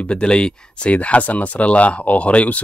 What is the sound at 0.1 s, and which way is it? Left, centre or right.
Speech, left.